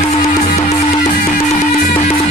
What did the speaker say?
(no speech)